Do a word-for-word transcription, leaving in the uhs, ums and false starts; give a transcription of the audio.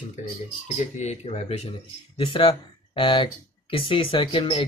करेंगे, ठीक है, कि एक वाइब्रेशन है। जिस तरह आ, किसी सर्किल में एक।